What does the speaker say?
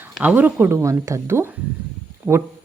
ಅವರು ಕೊಡುವಂಥದ್ದು. ಒಟ್ಟು.